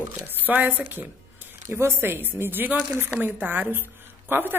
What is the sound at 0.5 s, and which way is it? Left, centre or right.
A woman's voice, right.